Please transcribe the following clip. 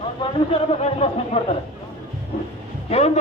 ನಿಮಿಷ ಗಾಡಿ ಸ್ಪೀಚ್ ಮಾಡ್ತಾರೆ. ಕೇಂದ್ರ.